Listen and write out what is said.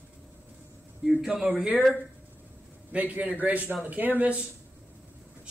You'd come over here, make your integration on the canvas.